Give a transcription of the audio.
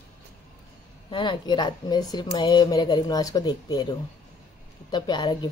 है ना, कि रात में सिर्फ मैं मेरे गरीब नवाज को देखते रहूँ। इतना प्यारा गिफ्ट।